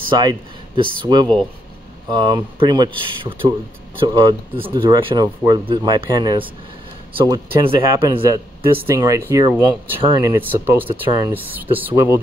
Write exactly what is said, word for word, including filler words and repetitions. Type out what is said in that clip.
Side, this swivel, um, pretty much to, to uh, this, the direction of where the, my pen is. So what tends to happen is that this thing right here won't turn, and it's supposed to turn. This, the swivel.